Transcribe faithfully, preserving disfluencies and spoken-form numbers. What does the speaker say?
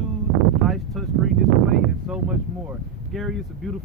Nice touchscreen display, and so much more. Gary, it's a beautiful.